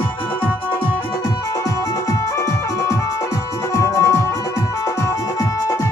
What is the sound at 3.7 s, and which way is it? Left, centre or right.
Music, left.